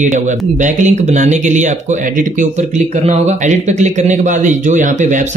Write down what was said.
हुआ है। बैकलिंक बनाने के लिए आपको एडिट के ऊपर क्लिक करना होगा। एडिट पे क्लिक करने के बाद जो यहाँ पे वेबसाइट